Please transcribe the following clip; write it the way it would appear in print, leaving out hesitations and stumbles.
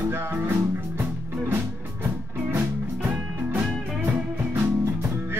Dara.